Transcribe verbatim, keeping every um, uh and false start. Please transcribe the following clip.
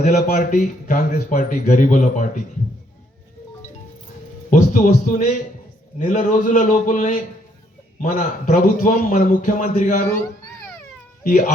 ప్రజల party, Congress party గరీబుల party. వస్తూ వస్తూనే నెల రోజుల లోపలనే మన ప్రభుత్వం, మన ముఖ్యమంత్రి గారు ఈ.